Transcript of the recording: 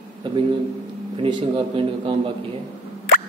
अभी इनमें फिनिशिंग और पेंट का काम बाकी है।